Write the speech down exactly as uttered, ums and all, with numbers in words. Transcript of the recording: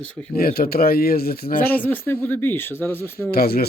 Ні, то треба їздити на Зараз весни буде більше, зараз весни Та з